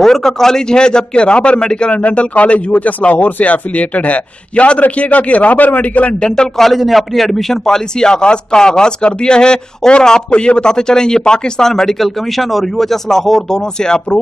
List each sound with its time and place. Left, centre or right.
0.0 s speech: centre
1.9 s a man's voice: left
6.2 s speech: left
6.6 s a man's voice: centre
7.6 s speech: centre